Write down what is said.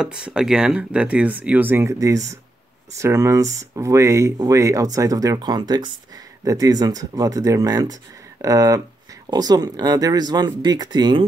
But again, that is using these sermons way, way outside of their context. That isn't what they're meant. Also, there is one big thing.